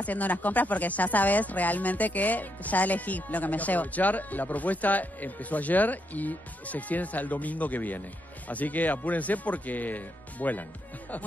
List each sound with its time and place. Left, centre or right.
0.0 s speech: left